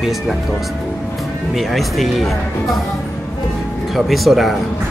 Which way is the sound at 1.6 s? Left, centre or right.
Centre.